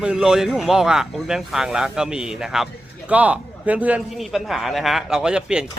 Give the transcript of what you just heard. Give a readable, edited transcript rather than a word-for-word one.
หมื่นโลอย่างที่ผมบอกอ่ะโอ้ยแม่งพังแล้วก็มีนะครับ ก็เพื่อนๆที่มีปัญหานะฮะเราก็จะเปลี่ยน